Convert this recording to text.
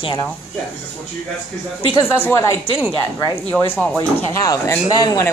Piano. Yeah, because that's what I didn't get, right? You always want what you can't have. And then when it